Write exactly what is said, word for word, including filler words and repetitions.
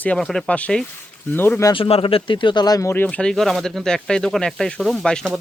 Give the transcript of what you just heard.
মার্কেটের পাশেই নূর ম্যানশন মার্কেটের তৃতীয় তলায় মরিয়ম শাড়িঘর। আমাদের কিন্তু একটাই দোকান, একটাই শোরুম, বাইশ নম্বর।